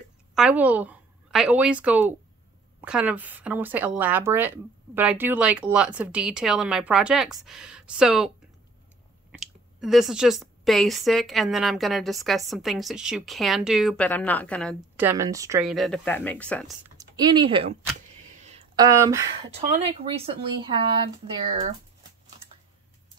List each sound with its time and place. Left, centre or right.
0.3 s a woman's voice: centre
9.3 s speech: centre
16.9 s speech: centre
18.4 s a sound: centre
20.2 s speech: centre